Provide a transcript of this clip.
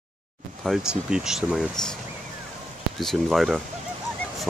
Palzi Beach sind wir jetzt ein bisschen weiter.